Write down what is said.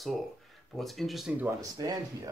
But what's interesting to understand here